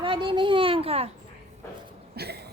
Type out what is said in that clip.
บายดีไม่แห้งค่ะ